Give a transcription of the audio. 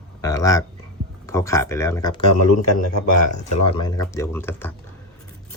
ราก เขาขาดไปแล้วนะครับ ก็มาลุ้นกันนะครับว่าจะรอดไหมนะครับ เดี๋ยวผมจะตัด